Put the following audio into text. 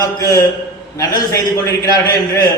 நமக்கு நல்லது செய்து கொண்டிருக்கிறார்கள் என்று.